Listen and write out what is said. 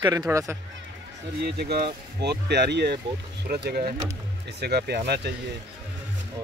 करें थोड़ा सा। सर ये जगह बहुत प्यारी है, बहुत खूबसूरत जगह है, इस जगह पे आना चाहिए।